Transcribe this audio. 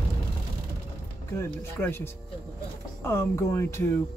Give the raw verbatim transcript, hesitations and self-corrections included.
Goodness gracious. I'm going to